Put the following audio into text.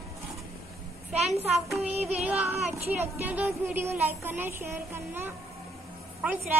Friends, आपको मेरी video अच्छी लगती है तो इस वीडियो को लाइक करना, शेयर करना और।